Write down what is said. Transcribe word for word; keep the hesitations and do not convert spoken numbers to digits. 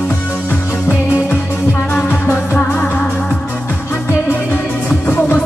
한때는 사랑했던 사람, 한때는 지코.